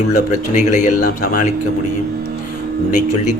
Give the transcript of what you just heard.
உள்ள பிரச்சனைகளை எல்லாம் சமாளிக்க முடியும். உன்னை சொல்லிக்.